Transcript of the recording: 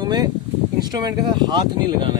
तुम्हें इंस्ट्रूमेंट के साथ हाथ नहीं लगाना।